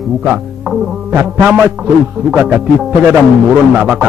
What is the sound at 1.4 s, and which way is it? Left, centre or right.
Speech, centre.